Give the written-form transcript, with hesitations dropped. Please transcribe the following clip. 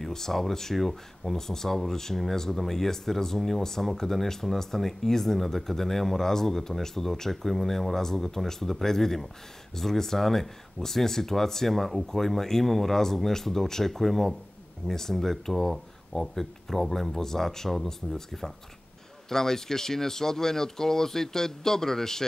U saobraćaju, odnosno u saobraćajnim nezgodama, jeste razumljivo samo kada nešto nastane iznenada, kada nemamo razloga to nešto da očekujemo, nemamo razloga to nešto da predvidimo. S druge strane, u svim situacijama u kojima imamo razlog nešto da očekujemo, mislim da je to opet problem vozača, odnosno ljudski faktor. Tramvajske šine su odvojene od kolovoza i to je dobro rešenje.